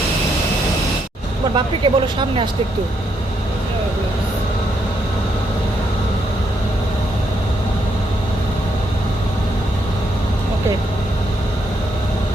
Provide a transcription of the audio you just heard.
তোমার বাপ্পিকে বলো সামনে আসতে একটু। ওকে।